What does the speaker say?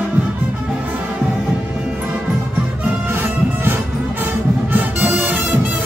(no speech)